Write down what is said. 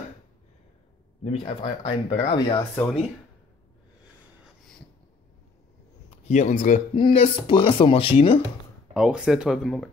Nehme ich einfach ein Bravia Sony. Hier unsere Nespresso-Maschine. Auch sehr toll, wenn man.